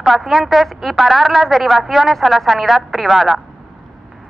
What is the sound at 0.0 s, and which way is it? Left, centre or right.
Speech, centre.